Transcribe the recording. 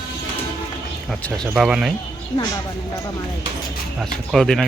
আচ্ছা আচ্ছা, বাবা নাই? না, বাবা নাই, বাবা মারা গেছে। আচ্ছা, কতদিন আগে?